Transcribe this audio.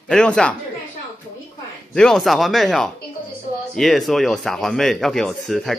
哎，你讲啥？你讲撒环妹哦？爷爷说有撒环妹要给我吃，太。